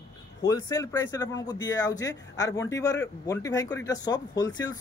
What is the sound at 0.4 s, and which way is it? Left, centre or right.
Speech, centre.